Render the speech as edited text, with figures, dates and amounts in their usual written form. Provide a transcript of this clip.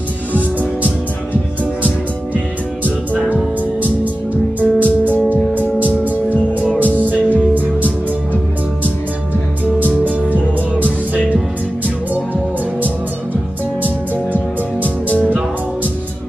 In the line for a savior, for a savior, lost.